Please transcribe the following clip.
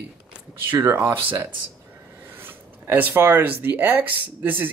Extruder offsets. As far as the X, this is